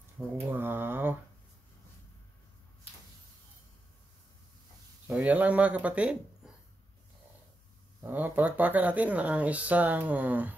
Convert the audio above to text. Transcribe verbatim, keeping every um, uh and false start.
Wow. So yan lang mga kapatid. Oh, palakpakan natin ang isang